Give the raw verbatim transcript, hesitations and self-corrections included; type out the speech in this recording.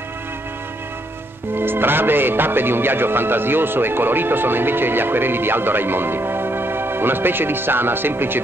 Strade e tappe di un viaggio fantasioso e colorito sono invece gli acquerelli di Aldo Raimondi. Una specie di sana, semplice.